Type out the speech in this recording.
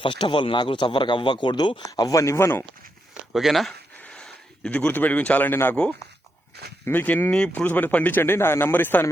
First of all నాకు suffer అవ్వకూడదు, అవ్వనివ్వను. ఓకేనా? ఇది గుర్తుపెట్టుకుని చాలండి నాకు. మీకు ఎన్ని ఫ్రూట్స్ పండించండి, నా నెంబర్ ఇస్తాను.